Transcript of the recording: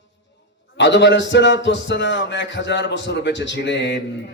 আদম আলাইহিস সালাম 1000 বছর বেঁচে ছিলেন।